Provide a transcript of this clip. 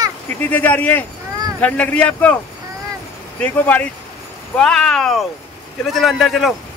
कितनी तेज आ रही है? ठंड लग रही है आपको? देखो बारिश, वाह। चलो चलो अंदर चलो।